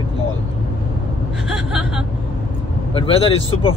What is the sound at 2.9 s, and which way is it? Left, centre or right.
Speech, centre.